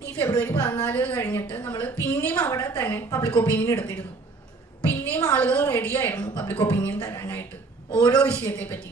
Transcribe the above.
ഈ ഫെബ്രുവരി 14 കഴിഞ്ഞിട്ട് നമ്മൾ പിന്നെയും അവിടെ തന്നെ പബ്ലിക് ഒപ്പീനിയൻ എടുത്തിരുന്നു. പിന്നെയും ആളുകൾ റെഡിയായിരുന്നു പബ്ലിക് ഒപ്പീനിയൻ തരാനായിട്ട് ഓരോ വിഷയത്തെ പറ്റി.